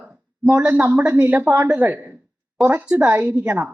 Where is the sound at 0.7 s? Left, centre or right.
Right.